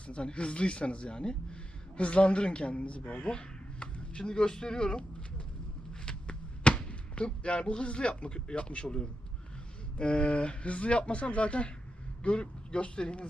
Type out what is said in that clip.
Hani hızlıysanız yani. Hızlandırın kendinizi bol bol. Şimdi gösteriyorum. Yani bu hızlı yapmış oluyorum. Hızlı yapmasam zaten göstereyim.